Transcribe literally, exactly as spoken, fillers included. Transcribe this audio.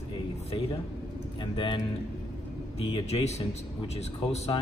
A theta, and then the adjacent, which is cosine.